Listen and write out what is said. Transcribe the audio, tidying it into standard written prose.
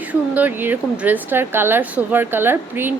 সুন্দর এরকম ড্রেসটার colour, sober colour, print.